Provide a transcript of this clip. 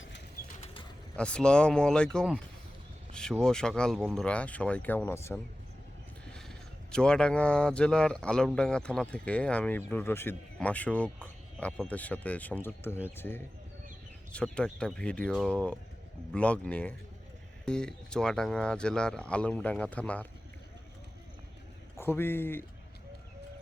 আসসালামু আলাইকুম, শুভ সকাল বন্ধুরা, সবাই কেমন আছেন? চুয়াডাঙ্গা জেলার আলমডাঙ্গা থানা থেকে আমি ইবনুর রশিদ মাসুক আপনাদের সাথে সংযুক্ত হয়েছি ছোট্ট একটা ভিডিও ব্লগ নিয়ে। চুয়াডাঙ্গা জেলার আলমডাঙ্গা থানার খুবই